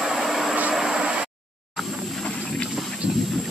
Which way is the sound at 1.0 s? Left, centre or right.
Right.